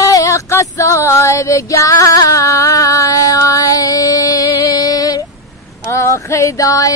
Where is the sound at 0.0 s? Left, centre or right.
Left.